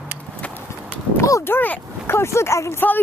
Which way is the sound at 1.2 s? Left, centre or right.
Left.